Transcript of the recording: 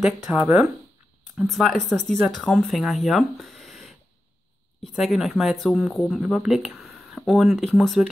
Entdeckt habe. Und zwar ist das dieser Traumfänger hier. Ich zeige ihn euch mal jetzt so im groben Überblick. Und ich muss wirklich